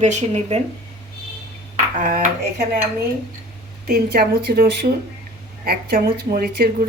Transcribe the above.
বেশি নেবেন। আর এখানে আমি 3 চামচ রসুন, 1 চামচ মরিচের গুঁড়ো।